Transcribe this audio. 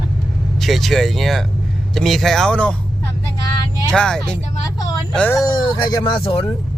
เฉยๆอย่างเงี้ยจะมีใครเอาเนาะ ทำแต่งานไง ใช่ ใครจะมาสน เออ ใครจะมาสน